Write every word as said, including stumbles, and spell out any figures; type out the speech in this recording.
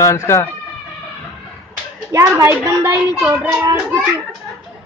इसका। यार भाई बंदा ही नहीं छोड़ रहा यार कुछ।